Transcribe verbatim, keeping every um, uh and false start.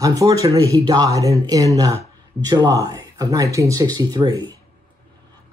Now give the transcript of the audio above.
Unfortunately, he died in, in uh, July of nineteen sixty-three.